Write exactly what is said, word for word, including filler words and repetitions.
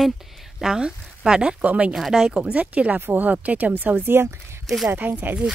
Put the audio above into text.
Đó, và đất của mình ở đây cũng rất chi là phù hợp cho trồng sầu riêng. Bây giờ Thanh sẽ di